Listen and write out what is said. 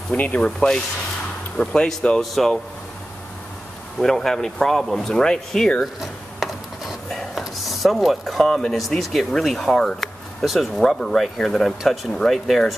We need to replace those so we don't have any problems. And right here, somewhat common is these get really hard. This is rubber right here that I'm touching right there. It's